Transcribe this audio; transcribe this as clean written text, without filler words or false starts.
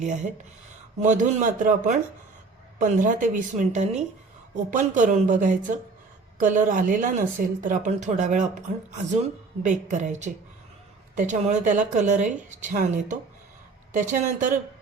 आहेत. मधून मात्र आपण 15 ते 20 मिनिटांनी ओपन करून बघायचं. कलर आलेला नसेल तर आपण थोडा वेळ आपण अजून बेक करायचे, त्याच्यामुळे त्याला कलरही छान येतो. त्याच्यानंतर.